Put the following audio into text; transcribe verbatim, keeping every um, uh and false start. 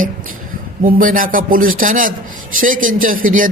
मुंबई नाका पोलीस ठाण्यात शेख यांच्या फिर्यादी.